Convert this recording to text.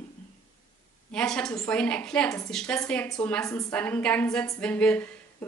Ja, ich hatte vorhin erklärt, dass die Stressreaktion meistens dann in Gang setzt, wenn wir